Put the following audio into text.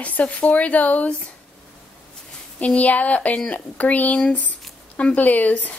So 4 of those in yellow, in greens and blues.